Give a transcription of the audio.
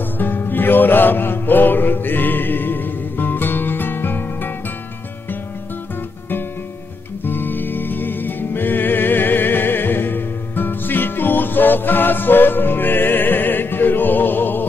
Lloran por ti. Dime si tus ojazos negros.